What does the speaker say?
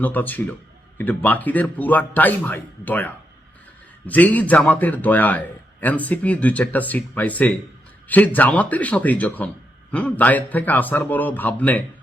ছিল, কিন্তু বাকিদের পুরাটাই ভাই দয়া। যেই জামাতের দয়ায় এনসিপি দুই চারটা সিট পাইছে, সেই জামাতের সাথেই যখন দায়ের থেকে আসার বড় ভাবনে।